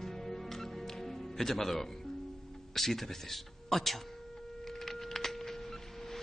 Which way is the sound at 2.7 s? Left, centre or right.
Centre.